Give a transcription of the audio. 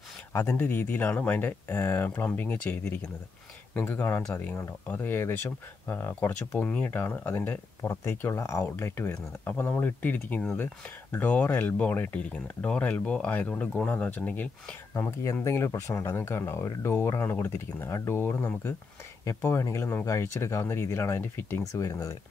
അതിന്റെ രീതിയിലാണ് അതിന്റെ പ്ലംബിങ് ചെയ്തിരിക്കുന്നത്. നിങ്ങൾക്ക് കാണാൻ സാധിക്കും കണ്ടോ, അത് ഏകദേശം കുറച്ച് പൊങ്ങിയിട്ടാണ് അതിന്റെ പുറത്തേക്കുള്ള ഔട്ട്ലെറ്റ് വരുന്നത്. അപ്പോൾ നമ്മൾ ഇട്ടിരിക്കുന്നത് ഡോർ എൽബോ ആണ് ഇട്ടിരിക്കുന്നത്. ഡോർ എൽബോ ആയതുകൊണ്ട് ഗുണം എന്താ വെച്ചിട്ടുണ്ടെങ്കിൽ നമുക്ക് എന്തെങ്കിലും പ്രശ്നമുണ്ടോ, നിങ്ങൾക്ക് കണ്ടോ ഒരു ഡോറാണ് കൊടുത്തിരിക്കുന്നത്. ആ ഡോറ് നമുക്ക് എപ്പോൾ വേണമെങ്കിലും നമുക്ക് അഴിച്ചെടുക്കാവുന്ന രീതിയിലാണ് അതിന്റെ ഫിറ്റിങ്സ് വരുന്നത്.